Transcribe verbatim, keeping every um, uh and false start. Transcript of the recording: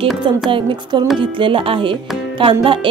एक चमचा मिक्स करून घेतलेला आहे. कांदा.